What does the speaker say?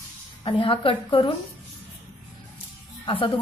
आणि हा कट करून असा.